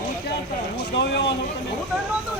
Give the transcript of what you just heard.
હું દઉં એવો છું તને. હું તને નહોતું.